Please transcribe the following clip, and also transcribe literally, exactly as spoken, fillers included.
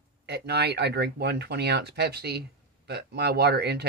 At night, I drink one twenty ounce Pepsi, but my water intake